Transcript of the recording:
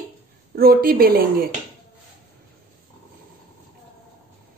रोटी बेलेंगे।